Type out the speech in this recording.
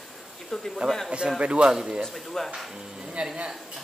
Itu timurnya Apa, SMP 2 gitu ya? SMP 2. Ini nyarinya.